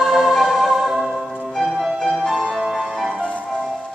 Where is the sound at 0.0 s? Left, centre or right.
Centre.